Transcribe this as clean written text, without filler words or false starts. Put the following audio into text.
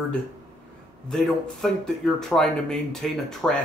They don't think that you're trying to maintain a trash.